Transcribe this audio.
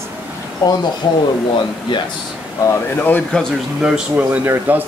On the hollow one, yes. And only because there's no soil in there. It does